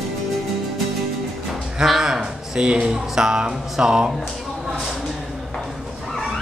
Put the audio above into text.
5 4 3 2